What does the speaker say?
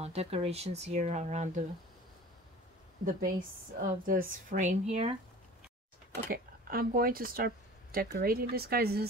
decorations here around the base of this frame here. Okay, I'm going to start decorating this, guys. This